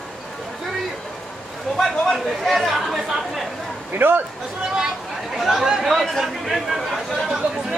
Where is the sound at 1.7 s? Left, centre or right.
Centre.